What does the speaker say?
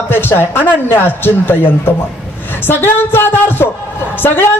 अपेक्षा आहे. अनन्या चिंतयंत. मग सगळ्यांचा आधार सोड, सगळ्यांचा.